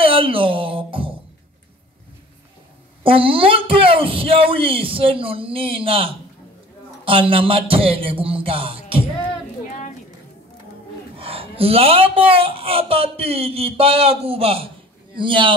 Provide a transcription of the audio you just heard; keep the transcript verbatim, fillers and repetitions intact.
Yalokho umuntu uyawushiya uyise nonina anamathele kumkakhe. Labo ababili bayakuba nyama.